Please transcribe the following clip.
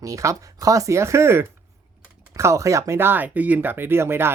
นี่ครับ ข้อเสียคือ เข่าขยับไม่ได้หรือยืนแบบในเรื่องไม่ได้